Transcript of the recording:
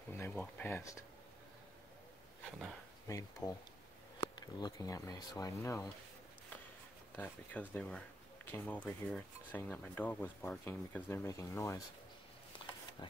When they walk past from the main pool, they're looking at me, so I know that because they came over here saying that my dog was barking because they're making noise, I